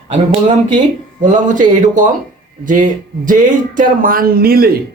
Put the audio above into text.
আমি বললাম কি, বললাম হচ্ছে এইরকম যে যেইটার মান নিলে।